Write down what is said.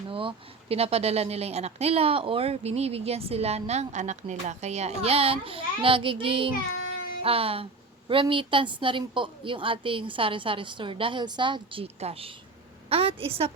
No? Pinapadala nila yung anak nila or binibigyan sila ng anak nila. Kaya yan, nagiging remittance na rin po yung ating sari-sari store dahil sa GCash. At isa